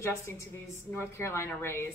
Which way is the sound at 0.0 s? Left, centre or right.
Left.